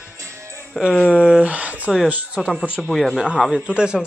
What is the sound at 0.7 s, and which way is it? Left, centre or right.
Speech, centre.